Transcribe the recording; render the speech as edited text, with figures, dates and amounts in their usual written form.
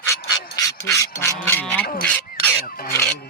ปาด